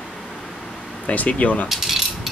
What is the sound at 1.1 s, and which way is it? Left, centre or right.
Speech, left.